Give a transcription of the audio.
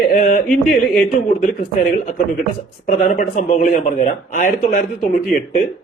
ഇന്ത്യയിൽ ഏറ്റവും കൂടുതൽ ക്രിസ്ത്യാനികൾ ആക്രമിക്കപ്പെട്ട പ്രധാനപ്പെട്ട സംഭവങ്ങൾ ഞാൻ പറഞ്ഞുതരാം. 1998.